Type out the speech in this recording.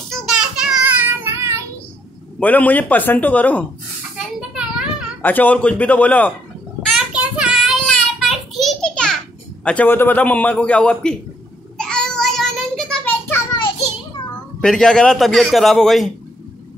बोलो मुझे पसंद तो करो। अच्छा और कुछ भी तो बोलो। अच्छा वो तो बताओ मम्मा को क्या हुआ आपकी? फिर क्या करा, तबीयत खराब हो गई?